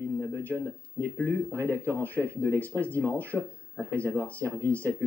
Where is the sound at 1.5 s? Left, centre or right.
Left.